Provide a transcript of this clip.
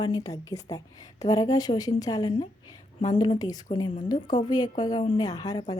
తగ్గిస్తాయి. త్వరగా శోషించాలని మందులను తీసుకునే ముందు కొవ్వు ఎక్కువగా ఉండే ఆహార పదార్థాలు.